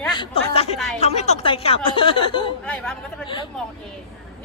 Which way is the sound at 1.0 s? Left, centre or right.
Left.